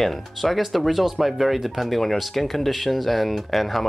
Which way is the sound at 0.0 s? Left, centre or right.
Centre.